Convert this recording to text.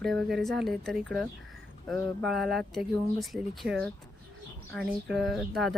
कपडे वगैरे झाले तर इकडं बाळाला आत्या घेऊन बसलेली खेळत आणि इकडं दादा.